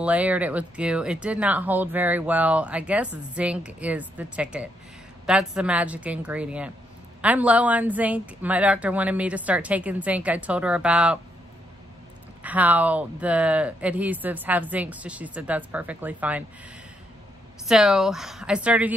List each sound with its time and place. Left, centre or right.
0.0 s speech: centre
12.4 s speech: centre
17.6 s speech: centre